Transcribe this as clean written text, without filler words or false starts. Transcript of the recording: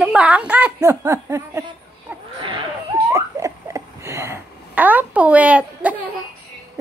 Maangka, no? Ah, puwet.